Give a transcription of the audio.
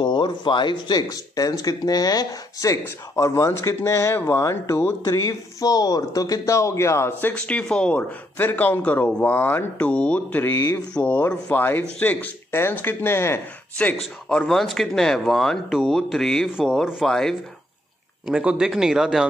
4 5 6। Tense कितने हैं? 6। और वंस कितने हैं? 1 2 3 4। तो कितना हो गया? 64। फिर काउंट करो, 1 2 3 4 5 6। टेंस कितने हैं? 6। और वंस कितने हैं? 1 2 3 4 5। मेरे को दिख नहीं रहा ध्यान।